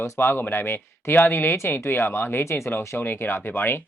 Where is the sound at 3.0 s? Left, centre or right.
Left.